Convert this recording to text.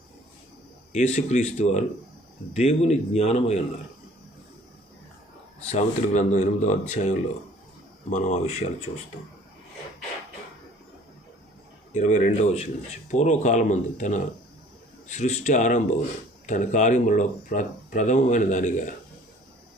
యేసుక్రీస్తు వారు దేవుని జ్ఞానమై ఉన్నారు. సామెతల గ్రంథం 8వ అధ్యాయంలో మనం ఆ విషయాలు చూస్తాం. 22వ వచనం నుంచి, పూర్వకాలమందు తన సృష్టి ఆరంభమును తన కార్యములలో ప్రథమమైన దానిగా.